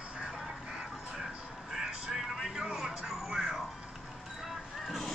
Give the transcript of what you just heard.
Didn't seem to be going too well.